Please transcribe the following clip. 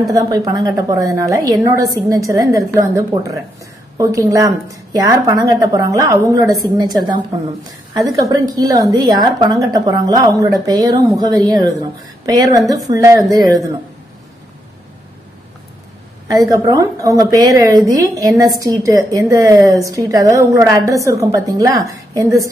தான் போய் பணம் கட்ட போறதுனால என்னோட சிக்னேச்சரை இந்த இடத்துல வந்து போட்டுறேன். ஓகேங்களா? யார் பணம் கட்ட போறாங்களோ அவங்களோட சிக்னேச்சர் தான் போடணும். அதுக்கப்புறம் கீழே வந்து யார் பணம் கட்ட போறாங்களோ அவங்களோட பெயரும் முகவரியும் எழுதணும். பெயர் வந்து ஃபுல்லா வந்து எழுதணும். அதுக்கப்புறம் உங்க பேர் எழுதி என்ன ஸ்ட்ரீட், எந்த ஸ்ட்ரீட், அதாவது உங்களோட அட்ரஸ் இருக்கும் பாத்தீங்களா, எந்த